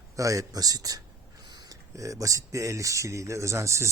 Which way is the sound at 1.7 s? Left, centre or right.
Right.